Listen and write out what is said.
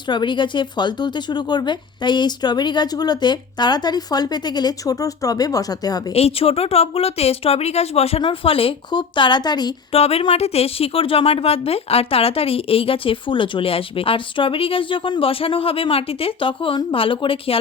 Strawberry গাছে ফল তুলতে শুরু করবে। তাই এই স্ট্রবেরি গাছগুলোতে তাড়াতাড়ি ফল পেতে গেলে ছোট টবে বসাতে হবে। এই ছোট টবগুলোতে স্ট্রবেরি গাছ বসানোর ফলে খুব তাড়াতাড়ি টবের মাটিতে শিকড় জমাট বাঁধবে আর তাড়াতাড়ি এই গাছে ফুলও চলে আসবে। আর স্ট্রবেরি গাছ যখন বসানো হবে মাটিতে তখন ভালো করে খেয়াল